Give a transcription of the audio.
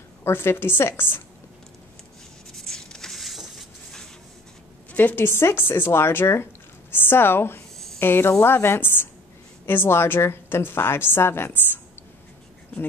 or 56? 56 is larger, so 8 elevenths is larger than 5 sevenths. And